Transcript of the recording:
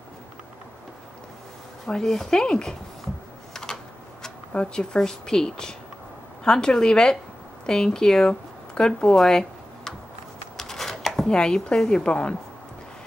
What do you think about your first peach? Hunter, leave it. Thank you. Good boy. Yeah, you play with your bone.